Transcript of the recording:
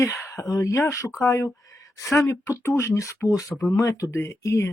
Я шукаю самі потужні способи, методи і